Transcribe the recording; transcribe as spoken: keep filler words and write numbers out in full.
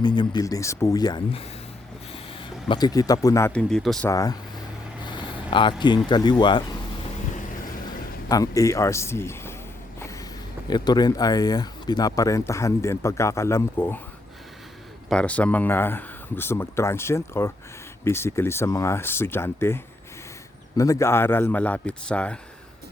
Condominium buildings po yan. Makikita po natin dito sa aking kaliwa ang A R C. Ito rin ay pinaparentahan din, pagkakalam ko, para sa mga gusto mag-transient or basically sa mga estudyante na nag-aaral malapit sa